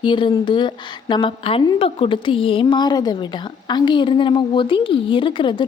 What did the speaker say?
இருந்து நம்ம அன்பை கொடுத்து ஏமாறதை விட அங்கே இருந்து நம்ம ஒதுங்கி இருக்கிறது.